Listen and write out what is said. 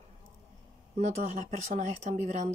No todas las personas están vibrando.